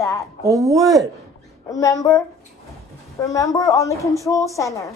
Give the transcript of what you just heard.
That. On what? Remember? Remember on the control center.